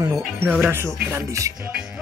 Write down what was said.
Un abrazo grandísimo.